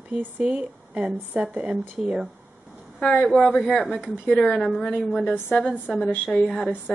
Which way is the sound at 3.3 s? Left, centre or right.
Centre.